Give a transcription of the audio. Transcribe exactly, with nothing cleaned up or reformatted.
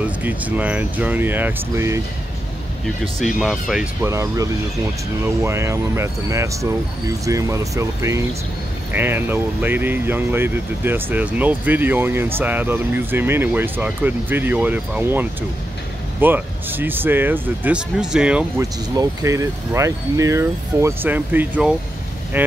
It's Geechee Lion Journey. Actually, you can see my face, but I really just want you to know where I am. I'm at the National Museum of the Philippines, and the lady, young lady at the desk, there's no videoing inside of the museum anyway, so I couldn't video it if I wanted to. But she says that this museum, which is located right near Fort San Pedro